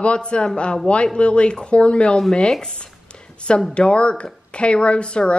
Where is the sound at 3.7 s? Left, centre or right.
Left.